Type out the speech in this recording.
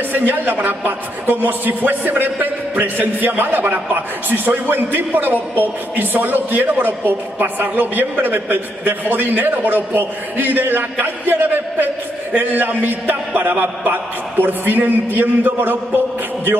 Señala barapa, como si fuese brepe, presencia mala barapa. Si soy buen tipo boropo y solo quiero boropo, pasarlo bien breve, dejo dinero boropo y de la calle breve en la mitad para bapa. Por fin entiendo boropo, yo.